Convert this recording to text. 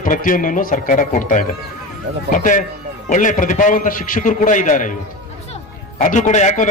ಪ್ರತಿಯೊಂದನ್ನು ಸರ್ಕಾರ ಕೊಡ್ತಾ ಇದೆ. ಮತ್ತೆ ಒಳ್ಳೆ ಪ್ರತಿಭಾವಂತ ಶಿಕ್ಷಕರು ಕೂಡ ಇದ್ದಾರೆ ಇವತ್ತು. ಆದ್ರೂ ಕೂಡ ಯಾಕೋ.